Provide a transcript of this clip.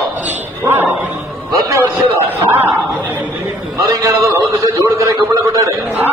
ಪ್ರತಿ ವರ್ಷದ ನರಿಂಗಣದ ಲವಕುಶ ಜೋಡುಕರೆ ಕಂಬಳ ಕೊಟ್ಟಾಡೆ.